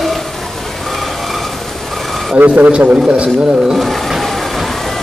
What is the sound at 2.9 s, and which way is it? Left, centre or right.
Speech, right.